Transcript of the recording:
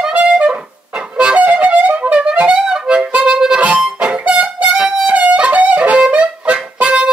(no speech)